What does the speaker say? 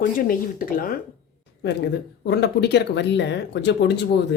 கொஞ்சம் நெய் விட்டுக்கலாம். பாருங்க, இது உருண்டை பிடிக்கிறதுக்கு வரல, கொஞ்சம் பொடிஞ்சு போகுது.